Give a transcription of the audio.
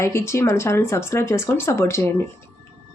Like ఇచ్చి మన ఛానల్ని సబ్స్క్రైబ్ చేసుకొని సపోర్ట్ చేయండి.